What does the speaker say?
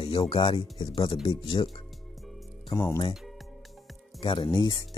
Yo Gotti, his brother Big Jook. Come on, man. Got a niece.